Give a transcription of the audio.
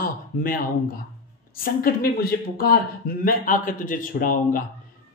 मैं आऊंगा। संकट में मुझे पुकार, मैं आकर तुझे छुड़ाऊंगा।